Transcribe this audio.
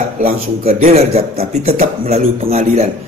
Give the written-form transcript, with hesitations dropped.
Langsung ke dealer, tapi tetap melalui pengadilan.